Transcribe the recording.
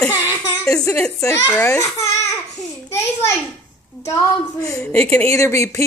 Isn't it so gross? Tastes like dog food. It can either be pee.